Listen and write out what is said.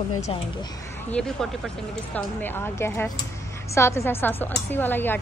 मिल जाएंगे। ये भी 40% के डिस्काउंट में आ गया है। 7,780 वाला ये।